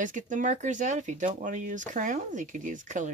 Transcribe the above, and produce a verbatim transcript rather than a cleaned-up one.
Always get the markers out if you don't want to use crayons. You could use colored.